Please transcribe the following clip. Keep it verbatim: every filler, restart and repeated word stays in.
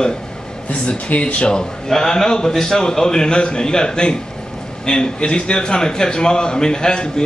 This is a kid show. I, I know, but this show is older than us now. You gotta think. And is he still trying to catch them all? I mean, it has to be.